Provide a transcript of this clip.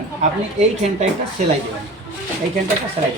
আপনি এইখানটা একটা সেলাই দেবেন, এইখানটা একটা সেলাই দেবেন।